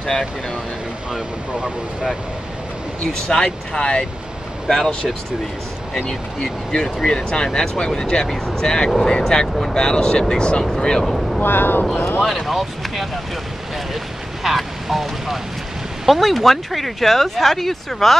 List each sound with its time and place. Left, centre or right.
1.1 s speech: centre
3.1 s speech: centre
6.0 s speech: centre
11.4 s speech: left
12.3 s speech: centre
14.4 s speech: centre